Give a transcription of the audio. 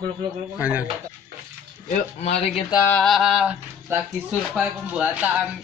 Yuk, mari kita lagi survei pembuatan.